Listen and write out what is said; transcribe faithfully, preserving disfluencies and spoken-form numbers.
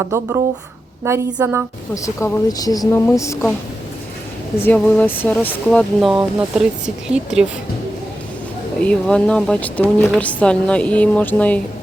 Добров нарізана. Ось яка величезна миска з'явилася, розкладна на тридцять літрів. І вона, бачите, універсальна. Її можна і